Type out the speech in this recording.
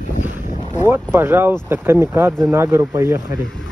Вот, пожалуйста, камикадзе на гору поехали.